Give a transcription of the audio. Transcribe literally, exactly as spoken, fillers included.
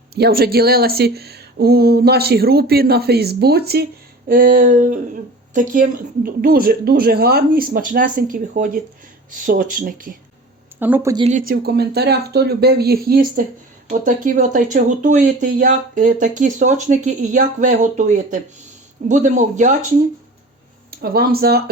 Я вже ділилася у нашій групі на Фейсбуці. Е, таким дуже, дуже гарні, смачнесенькі виходять сочники. Ану, поділіться в коментарях, хто любив їх їсти. Отакі ви ота, чи готуєте як, е, такі сочники і як ви готуєте. Будемо вдячні вам за.